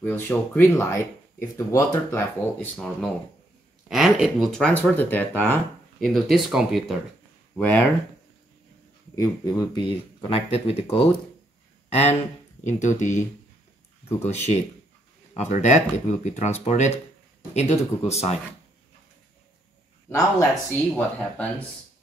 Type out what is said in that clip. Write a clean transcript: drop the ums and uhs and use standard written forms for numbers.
Will show green light if the water level is normal. And it will transfer the data into this computer where it will be connected with the code and into the Google Sheet. After that, it will be transported into the Google site. Now let's see what happens.